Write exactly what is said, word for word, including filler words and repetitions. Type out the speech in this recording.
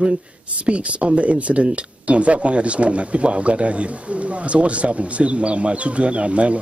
Speaks on the incident. When I come here this morning, people have gathered here. I said, what is happening? Say, my, my children and my